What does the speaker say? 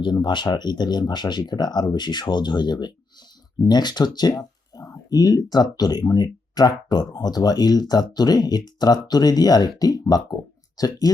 জন্য ইতালিয়ান ভাষা শিক্ষাটা আরও বেশি সহজ হয়ে যাবে। নেক্সট হচ্ছে ইল ত্রাত্তরে, মানে ট্রাক্টর, অথবা ইল ত্রাত্তরে, এই ত্রাত্তরে দিয়ে আরেকটি বাক্য। তো ইল